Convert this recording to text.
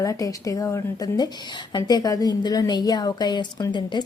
టేస్టీగా ఉంటుంది. అంతేకాదు ఇందులో నెయ్యి ఆవకాయ వేసుకుని తింటే.